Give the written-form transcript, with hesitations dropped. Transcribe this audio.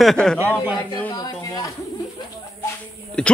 No, para uno, tomo.